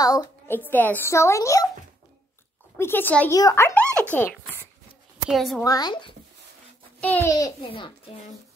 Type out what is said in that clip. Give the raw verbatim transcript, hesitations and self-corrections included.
So instead of showing you, we can show you our mannequins. Here's one. It did not down.